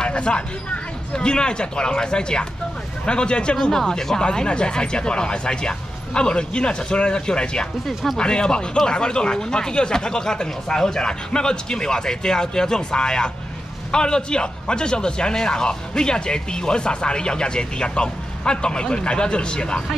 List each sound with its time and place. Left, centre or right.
0.0 s a sound: left
1.1 s a man's voice: left
3.7 s speech: centre
4.2 s a man's voice: left